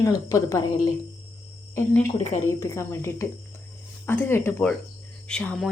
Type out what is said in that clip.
നിങ്ങളിപ്പോൾ അത് പറയല്ലേ, എന്നെ കൂടി കരയിപ്പിക്കാൻ വേണ്ടിയിട്ട്. അത് കേട്ടപ്പോൾ ഷാമോൻ.